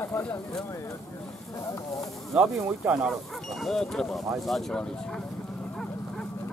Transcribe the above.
Nabijemo i taj narod. Ne treba, sad će on ići.